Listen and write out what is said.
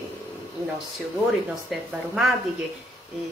I nostri odori, le nostre erbe aromatiche.